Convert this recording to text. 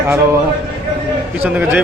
আরও পিছন থেকে যে।